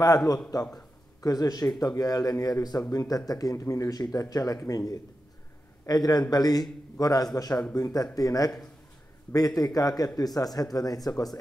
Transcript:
Vádlottak közösség tagja elleni erőszak büntetteként minősített cselekményét egyrendbeli garázdaság büntettének BTK 271 szakasz.